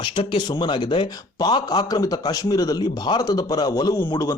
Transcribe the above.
ಅಷ್ಟಕ್ಕೆ ಸುಮ್ಮನಾಗಿದೆ. ಪಾಕ್ ಆಕ್ರಮಿತ ಕಾಶ್ಮೀರದಲ್ಲಿ ಭಾರತದ ಪರ ಒಲವು ಮೂಡುವಂತೆ.